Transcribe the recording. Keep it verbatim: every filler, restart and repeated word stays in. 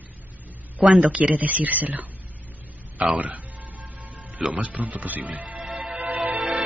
¿Cuándo quiere decírselo? Ahora. Lo más pronto posible.